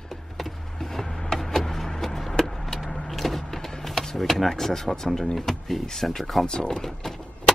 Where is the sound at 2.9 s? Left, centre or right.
Centre.